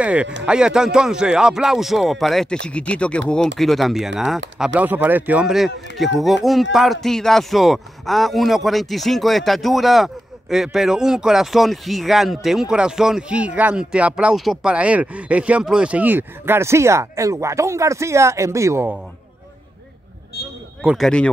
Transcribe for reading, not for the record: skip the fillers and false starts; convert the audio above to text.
Ahí está entonces, aplauso para este chiquitito que jugó un kilo también, ¿ah? Aplauso para este hombre que jugó un partidazo, ¿ah? 1,45 de estatura, pero un corazón gigante, un corazón gigante. Aplauso para él, ejemplo de seguir. García, el Guatón García en vivo. Con cariño.